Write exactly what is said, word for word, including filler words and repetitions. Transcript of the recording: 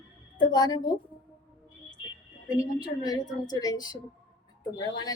তো বানাবো, তোমাদের নিমন্ত্রণ রইল, তোমরা চলে এসো। তোমরা বানালে।